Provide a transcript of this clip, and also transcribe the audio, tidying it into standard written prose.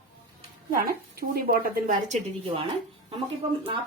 ഇതാണ് ചൂടി ബോട്ടത്തിന് വരച്ചിട്ടിരിക്കുവാണ്. നമുക്കിപ്പം.